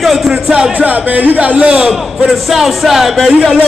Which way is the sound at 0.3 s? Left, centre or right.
Right.